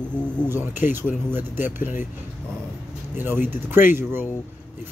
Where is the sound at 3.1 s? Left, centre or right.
Right.